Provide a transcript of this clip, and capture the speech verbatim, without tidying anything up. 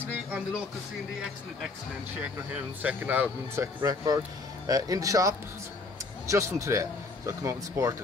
On the local scene, the excellent, excellent Shaker Haven second album, second record, uh, in the shop, just from today. So come out and support it.